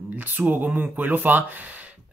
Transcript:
Il suo comunque lo fa.